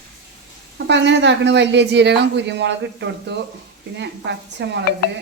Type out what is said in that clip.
അപ്പം അങ്ങനെ ഇതാക്കണ വലിയ ജീരകം കുരുമുളക് ഇട്ട് കൊടുത്തു. പിന്നെ പച്ചമുളക്.